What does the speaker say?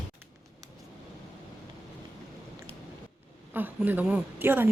아, 오늘 너무 뛰어다니.